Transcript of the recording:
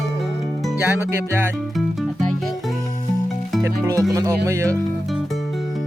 ยายมาเก็บยาย ได้เยอะ เห็ดปลวกมันออกไม่เยอะ